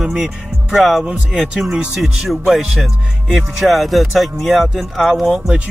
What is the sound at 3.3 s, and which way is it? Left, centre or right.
Music, centre.